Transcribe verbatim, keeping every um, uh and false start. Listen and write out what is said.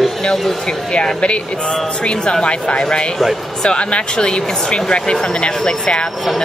No Bluetooth, yeah, but it, it streams on Wi-Fi, right? Right. So I'm actually, you can stream directly from the Netflix app, from the